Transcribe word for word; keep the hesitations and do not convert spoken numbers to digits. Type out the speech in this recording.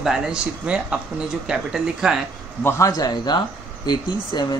Balance sheet में अपने जो कैपिटल लिखा है वहां जाएगा एटी सेवन।